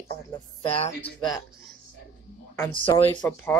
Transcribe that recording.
On the fact that I'm sorry for